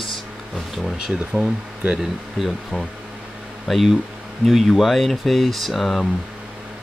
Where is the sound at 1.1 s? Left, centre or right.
Centre.